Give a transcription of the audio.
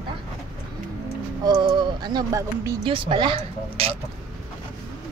O ano, bagong videos pala.